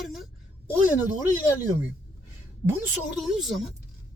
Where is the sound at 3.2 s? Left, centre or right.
Centre.